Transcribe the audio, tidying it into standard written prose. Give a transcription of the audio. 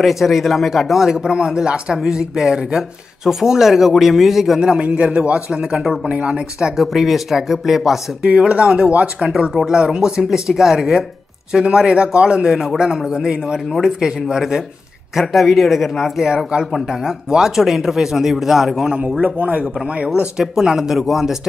Temperature இதெல்லாமே காட்டும். அதுக்கப்புறமா வந்து லாஸ்ட்டாக மியூசிக் பிளேயர் இருக்குது. ஸோ ஃபோனில் இருக்கக்கூடிய மியூசிக் வந்து நம்ம இங்கேருந்து வாட்ச்லேருந்து கண்ட்ரோல் பண்ணிக்கலாம். Next track, previous track, play pause. இவ்வளோ தான் வந்து வாட்ச் கண்ட்ரோல். டோட்டலாக ரொம்ப சிம்பிளிஸ்டிக்காக இருக்குது. ஸோ இந்த மாதிரி ஏதாவது கால் வந்ததுன்னா கூட நம்மளுக்கு வந்து இந்த மாதிரி நோட்டிஃபிகேஷன் வருது. கரெக்டாக வீடியோ எடுக்கிற நேரத்தில் யாரோ கால் பண்ணிட்டாங்க. வாட்சோட இன்டர்ஃபேஸ் வந்து இப்படி தான் இருக்கும். நம்ம உள்ளே போனதுக்கப்புறமா எவ்வளோ ஸ்டெப்பு நடந்திருக்கும் அந்த ஸ்டெப்.